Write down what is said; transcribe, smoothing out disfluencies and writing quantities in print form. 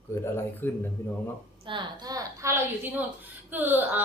เกิดอะไรขึ้นนะพี่น้องเนาะ ถ้าเราอยู่ที่นู่นคือ